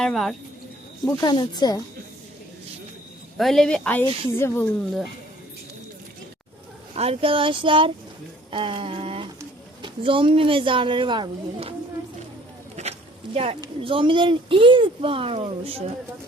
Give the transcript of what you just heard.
Var. Bu kanıtı. Öyle bir ayak izi bulundu. Arkadaşlar zombi mezarları var bugün. Ya, zombilerin ilk varoluşu.